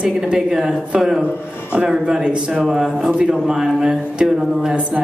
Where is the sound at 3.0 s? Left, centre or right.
Right.